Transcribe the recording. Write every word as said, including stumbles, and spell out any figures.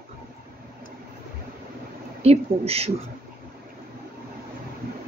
E puxo.